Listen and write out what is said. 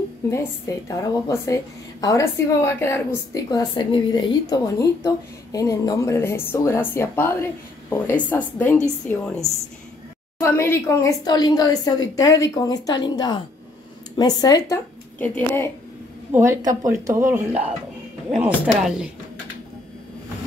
Meseta. Ahora voy a hacer, ahora sí me voy a quedar gustico de hacer mi videíto bonito en el nombre de Jesús. Gracias, Padre, por esas bendiciones. Familia, y con esto lindo deseo de ustedes y con esta linda meseta que tiene vuelta por todos los lados. Voy a mostrarle.